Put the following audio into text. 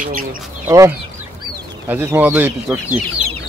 О, а здесь молодые петушки.